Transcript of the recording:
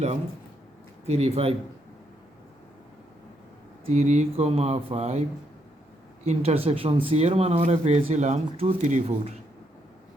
3 5, 3, 5 intersection C এর মান আমরা পেয়েছিলাম 2 3 4।